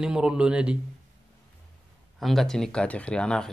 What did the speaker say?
Numéro lone di. An ga tini kati xiri, a na xiri.